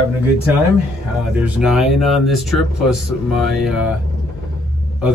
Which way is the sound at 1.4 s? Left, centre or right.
Centre.